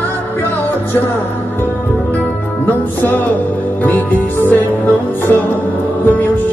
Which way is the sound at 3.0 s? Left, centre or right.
Left.